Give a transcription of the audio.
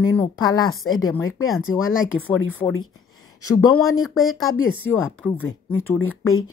Nínú palace. Ẹ dẹ̀ mọ̀ pé àǹtí wa like fọ́rífọ́rí, ṣùgbọ́n wọ́n ní pé kábíyèsí ò approve ẹ̀ nítorí pé.